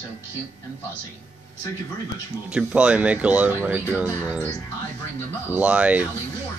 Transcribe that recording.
So cute and fuzzy. Thank you very much, Mo. You could probably make a lot of money doing the I bring the Mo. live.